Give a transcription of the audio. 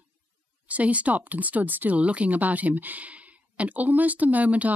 So he stopped and stood still, looking about him, and almost the moment